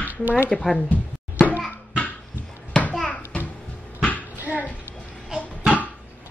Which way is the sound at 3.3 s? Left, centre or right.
Left.